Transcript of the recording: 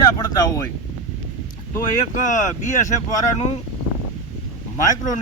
પડતા હોય તો એક બીએસએફ વાળાનું માઇક્રો.